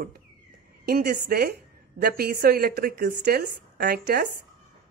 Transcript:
In this way, the piezoelectric crystals act as